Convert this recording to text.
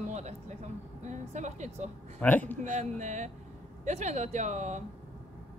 Målet liksom. Sen var det ju inte så. Nej. Men jag tror ändå att jag